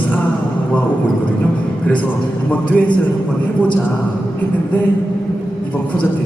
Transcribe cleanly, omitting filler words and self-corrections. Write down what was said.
쌓아와 오고 있거든요. 그래서 한번 듀엣을 한번 해보자 했는데 이번 콘서트.